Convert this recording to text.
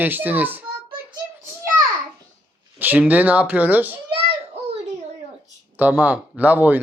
Geçtiniz. Babacım siyah. Şimdi ne yapıyoruz? Yer oluyoruz. Tamam. Lav oyunu.